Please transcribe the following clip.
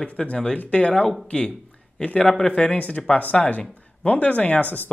Aqui está dizendo, ele terá o quê? Ele terá preferência de passagem? Vamos desenhar essa situação.